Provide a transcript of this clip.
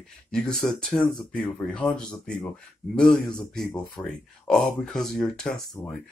You can set tens of people free, hundreds of people, millions of people free, all because of your testimony.